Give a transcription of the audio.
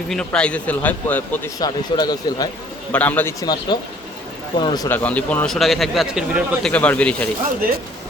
বিভিন্ন প্রাইসে সেল হয়, 2500 2800 টাকাও সেল হয়, বাট আমরা দিচ্ছি মাত্র 1500 টাকা। অনলি 1500 টাকায় থাকবে আজকের ভিডিওর প্রত্যেকটা বারবেরি শাড়ি।